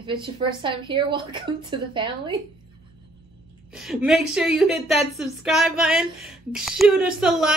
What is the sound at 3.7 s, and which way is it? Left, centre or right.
Speech, centre.